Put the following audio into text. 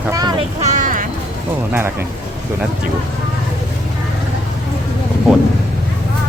ครับ ได้เลยค่ะ โอ้ น่ารักจังโดนัทจิ๋ว ข้าวโพด